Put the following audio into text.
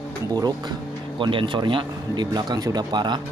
Buruk kondensornya di belakang sudah parah.